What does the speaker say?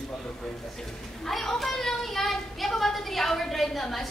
Ay, okay lang yan. We have about a 3-hour drive naman.